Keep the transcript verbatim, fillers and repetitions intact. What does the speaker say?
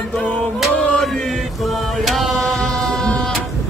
Domoni koya.